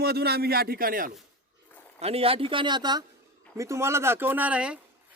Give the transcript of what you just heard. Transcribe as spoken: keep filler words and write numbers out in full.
मधून आम्ही या ठिकाणी आलो आणि या ठिकाणी आता मी तुम्हाला दाखवणार आहे.